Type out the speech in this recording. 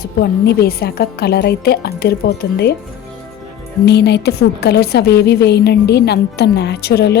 పసుపు అన్నీ వేసాక కలర్ అయితే అద్దరిపోతుంది. నేనైతే ఫుడ్ కలర్స్ అవేవి వేయనండి, అంత న్యాచురల్.